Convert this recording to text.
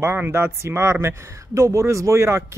Bani, dați-mi arme, doborâți voi rachete.